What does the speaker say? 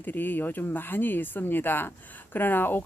들이 요즘 많이 있습니다. 그러나.